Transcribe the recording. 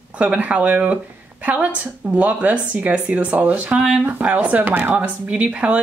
Clove and Hallow palette. Love this. You guys see this all the time. I also have my Honest Beauty palette.